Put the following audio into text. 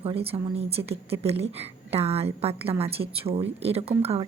করে, যেমন এই যে দেখতে পেলে ডাল, পাতলা মাছের ঝোল, এরকম খাবার।